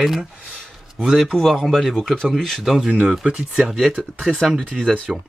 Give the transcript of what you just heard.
Vous allez pouvoir emballer vos clubs sandwich dans une petite serviette très simple d'utilisation.